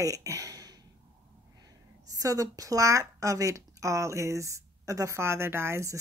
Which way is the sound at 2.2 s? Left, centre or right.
Right.